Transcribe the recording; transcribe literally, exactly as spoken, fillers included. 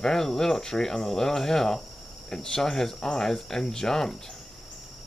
Very little tree on the little hill. It shut his eyes and jumped.